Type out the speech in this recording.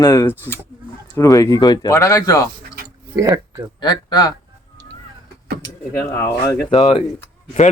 ছোট ভাই কি কইতা? কয়টা খাইছ? একটা। একটা। এখানে আওয়াজ। তো।